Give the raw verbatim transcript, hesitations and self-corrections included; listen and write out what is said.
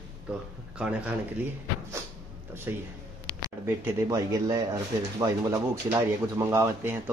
तो खाने खाने के लिए तो सही है। बैठे थे भाई के लिए और फिर भाई ने बोला भूख सी ला रही है, कुछ मंगाते हैं। तो।